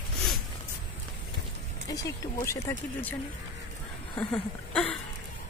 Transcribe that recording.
এসে একটু বসে থাকি দুজনে।